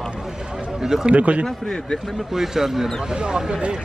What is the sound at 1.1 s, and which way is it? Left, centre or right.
Speech, right.